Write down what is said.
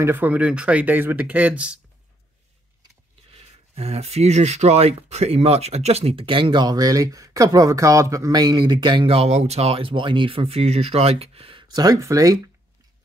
For when we're doing trade days with the kids. Fusion Strike, pretty much. I just need the Gengar, really. A couple of other cards, but mainly the Gengar alt art is what I need from Fusion Strike. So hopefully,